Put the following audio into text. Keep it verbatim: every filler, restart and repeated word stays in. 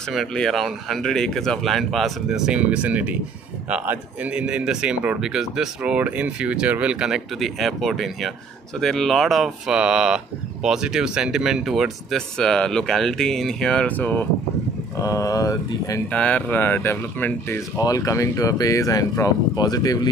Approximately around one hundred acres of land parcel in the same vicinity, uh, in, in, in the same road, because this road in future will connect to the airport in here. So there are a lot of uh, positive sentiment towards this uh, locality in here. So uh, the entire uh, development is all coming to a pace and positively.